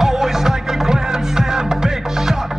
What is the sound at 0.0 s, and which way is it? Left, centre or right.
Music, centre.